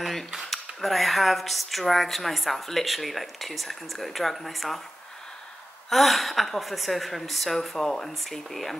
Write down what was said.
But I have just dragged myself, literally like 2 seconds ago, dragged myself up off the sofa. I'm so full and sleepy. I'm